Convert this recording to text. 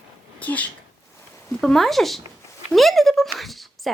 Тішка, допоможеш? Ні, не допоможеш. Все.